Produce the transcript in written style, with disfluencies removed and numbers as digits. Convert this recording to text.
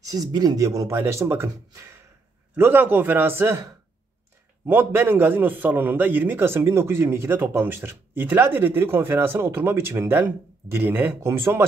Siz bilin diye bunu paylaştım. Bakın. Lozan Konferansı Mont Benin Gazinosu salonunda 20 Kasım 1922'de toplanmıştır. İtilaf Devletleri Konferansı'nın oturma biçiminden diline, komisyon